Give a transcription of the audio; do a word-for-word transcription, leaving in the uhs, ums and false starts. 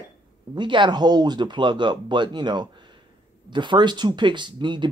We got holes to plug up, but, you know, the first two picks need to